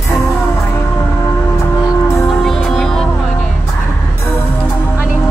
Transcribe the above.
มันไม่เห็นยี่ห้อแก อันนี้